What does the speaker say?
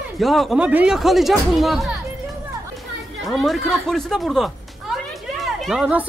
Ya ama beni yakalayacak bunlar. Aa, Minecraft polisi de burada. Ya nasıl?